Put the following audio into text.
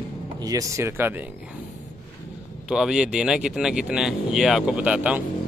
ये सिरका देंगे। तो अब ये देना कितना कितना है ये आपको बताता हूँ।